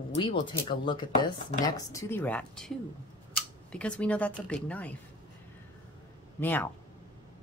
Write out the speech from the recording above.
We will take a look at this next to the Rat 2 because we know that's a big knife. Now,